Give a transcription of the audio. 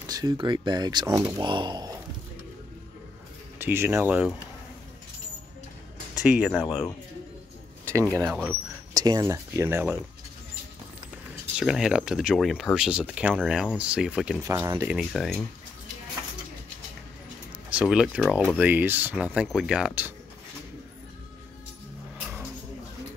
Two great bags on the wall. Tignanello, Tignanello, Tignanello, Tignanello. So we're going to head up to the jewelry and purses at the counter now and see if we can find anything. So we looked through all of these, and I think we got